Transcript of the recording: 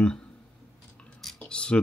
С